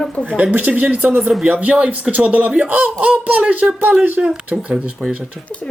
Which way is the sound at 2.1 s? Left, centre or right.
Right.